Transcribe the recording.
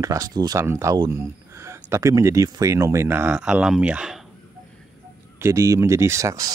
Ratusan tahun, tapi menjadi fenomena alamiah. Jadi menjadi